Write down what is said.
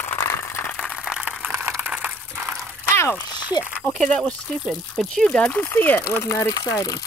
Ow, shit. Okay, that was stupid. But you got to see it. Wasn't that exciting?